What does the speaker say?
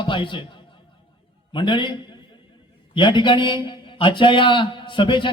पाहिजे. मंडळी, या ठिकाणी आजच्या या सभेच्या.